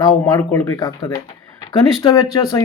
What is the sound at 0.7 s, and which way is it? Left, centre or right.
A man's voice, centre.